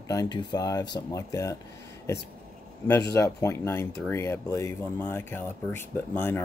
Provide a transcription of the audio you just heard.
925, something like that. It measures out 0.93, I believe, on my calipers, but mine